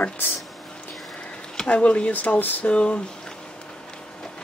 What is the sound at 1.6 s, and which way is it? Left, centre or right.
Speech, left.